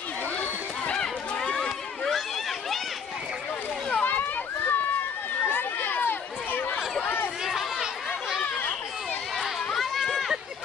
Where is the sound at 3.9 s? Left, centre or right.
Left.